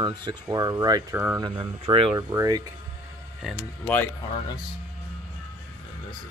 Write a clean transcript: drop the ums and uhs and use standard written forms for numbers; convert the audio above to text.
6-wire right turn, and then the trailer brake and light harness. And this